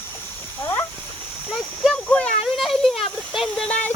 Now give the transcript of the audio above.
હા, એટલે કેમ કોઈ આવી નહીં લે? આપણે ત્રણ જણા.